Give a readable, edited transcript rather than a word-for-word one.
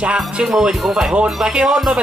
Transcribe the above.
Chạm chiếc môi thì cũng phải hôn, và khi hôn tôi phải.